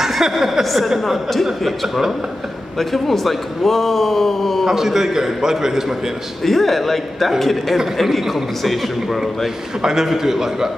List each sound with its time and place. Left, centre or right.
0.2 s a man's voice: centre
4.6 s a man's voice: centre
6.4 s a man's voice: centre
9.8 s a man's voice: centre